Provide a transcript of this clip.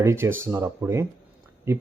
Ready చేస్తున్నారు అప్పుడే.